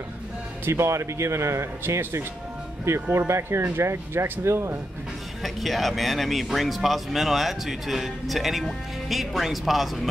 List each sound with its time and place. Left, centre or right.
0.7 s a man's voice: right
3.3 s speech: right
5.4 s speech: centre